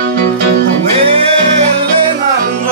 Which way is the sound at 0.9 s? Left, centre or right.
Right.